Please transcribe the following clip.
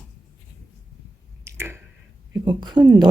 그리고 큰